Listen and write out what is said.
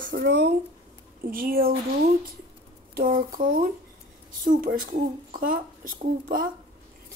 Fro, Geodude, Torkoal, Super Scuba.